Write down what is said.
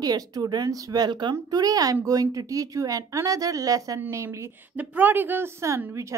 Dear students, welcome. Today I am going to teach you another lesson, namely the prodigal son, which